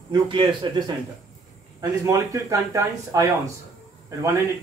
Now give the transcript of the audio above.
nucleus at the center. And this molecule contains ions. At one end it